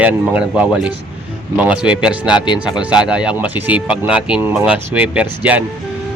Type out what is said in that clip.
Ayan, mga nagwawalis. Mga sweepers natin sa kalsada, ang masisipag natin mga sweepers dyan.